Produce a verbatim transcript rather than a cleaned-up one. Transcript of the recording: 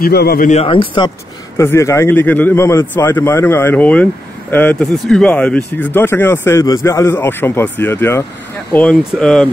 Lieber mal, wenn ihr Angst habt, dass ihr reingelegt werdet, immer mal eine zweite Meinung einholen. Äh, das ist überall wichtig. Ist in Deutschland genau dasselbe. Es wäre alles auch schon passiert, ja. Ja. Und ähm,